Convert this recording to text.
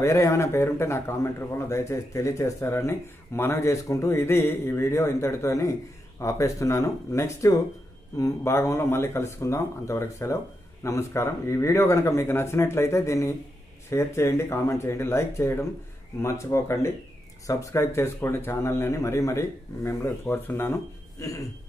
వేరే ఏమైనా పేరుంటే నా కామెంట్ రూపంలో దయచేసి తెలియచేస్తారని మనవి చేసుకుంటూ ఇది ఈ వీడియో ఇంతటితోని ఆపేస్తున్నాను. నెక్స్ట్ భాగంలో మళ్ళీ కలుసుకుందాం. అంతవరకు సెలవు, నమస్కారం. ఈ వీడియో కనుక మీకు నచ్చినట్లయితే దీన్ని షేర్ చేయండి, కామెంట్ చేయండి, లైక్ చేయడం మర్చిపోకండి, సబ్స్క్రైబ్ చేసుకోండి ఛానల్ని అని మరీ మరీ మిమ్మల్ని కోరుతున్నాను.